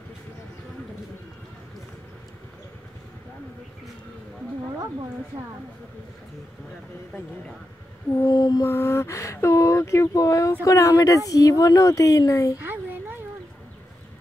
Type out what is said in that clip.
বড় বড় সাপ। ও মা, ও কি ভয়ঙ্কর! আমি এটা জীবনেও দিই নাই।